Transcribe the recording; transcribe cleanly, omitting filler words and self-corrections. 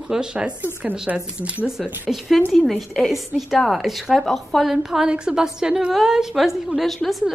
Scheiße, das ist keine Scheiße, das ist ein Schlüssel. Ich finde ihn nicht, er ist nicht da. Ich schreibe auch voll in Panik, Sebastian, ich weiß nicht, wo der Schlüssel